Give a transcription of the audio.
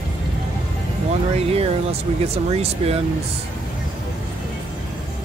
One right here, unless we get some respins.